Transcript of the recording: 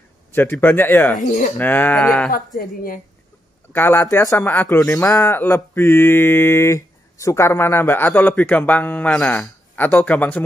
Jadi banyak ya? Banyak. Nah, banyak pot jadinya. Kalatea sama aglonema lebih sukar mana, Mbak? Atau lebih gampang mana? Atau gampang semua?